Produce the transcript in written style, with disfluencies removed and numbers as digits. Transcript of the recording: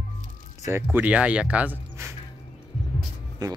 Você é curiar aí a casa. Não vou.